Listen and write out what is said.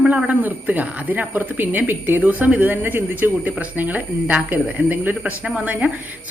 നമ്മൾ അവിടെ നിർത്തുക. അതിനപ്പുറത്ത് പിന്നെയും പിറ്റേ ദിവസം ഇത് തന്നെ ചിന്തിച്ച് കൂട്ടി പ്രശ്നങ്ങൾ ഉണ്ടാക്കരുത്. എന്തെങ്കിലും ഒരു പ്രശ്നം വന്നു കഴിഞ്ഞാൽ